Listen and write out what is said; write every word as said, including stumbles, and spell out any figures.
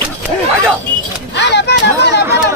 Ayo.